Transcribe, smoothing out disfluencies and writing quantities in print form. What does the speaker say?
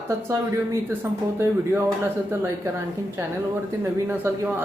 आताचा व्हिडिओ मी इथे संपवतोय. व्हिडिओ आवडला असेल तर लाईक करा. आणखीन चॅनलवरती नवीन असाल किंवा